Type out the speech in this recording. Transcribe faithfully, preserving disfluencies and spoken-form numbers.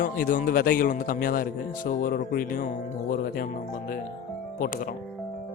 இது வந்து விதைகள் வந்து கம்மியாக தான் இருக்குது. ஸோ ஒரு ஒரு குழிலையும் ஒவ்வொரு விதையும் நம்ம வந்து போட்டுக்கிறோம்.